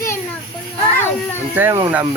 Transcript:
Unsa imong number?